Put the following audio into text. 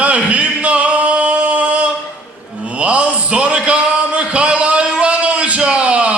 Гімна Лазорика Михайла Івановича.